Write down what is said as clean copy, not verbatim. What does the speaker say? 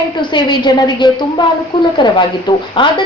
8 ಸೇವೆ ಜನರಿಗೆ ತುಂಬಾ ಅನುಕೂಲಕರವಾಗಿತ್ತು. ಆದರೆ.